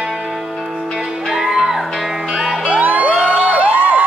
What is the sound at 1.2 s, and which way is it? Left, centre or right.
Music, centre.